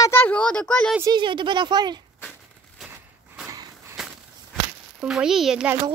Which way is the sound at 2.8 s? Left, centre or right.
Centre.